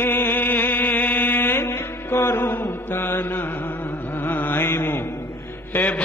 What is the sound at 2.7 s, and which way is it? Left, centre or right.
Mantra, left.